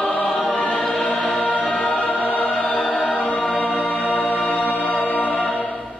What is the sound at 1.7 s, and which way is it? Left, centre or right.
Music, left.